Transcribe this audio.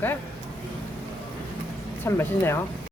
참 맛있네요.